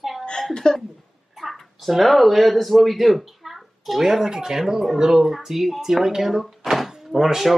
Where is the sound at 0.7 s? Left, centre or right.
Left.